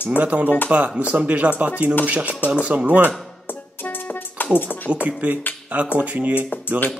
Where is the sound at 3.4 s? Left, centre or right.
Left.